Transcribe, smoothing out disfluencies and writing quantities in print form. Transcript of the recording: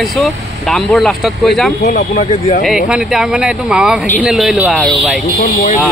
দামবোৰ লাষ্টত কৈ যাম। দুখন আপোনাকে দিয়া। এইখন এতিয়া মানে এইটো মামা ভাগিনে লৈ লোৱা আৰু বাইক। দুখন মই।